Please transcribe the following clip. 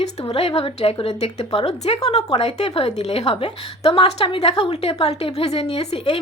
তোমরা এভাবে ট্রাই করে দেখতে পারো, যে কোনো কড়াইতে এভাবে দিলেই হবে। তো মাছটা আমি দেখা উল্টে পাল্টে ভেজে নিয়েছি। এই।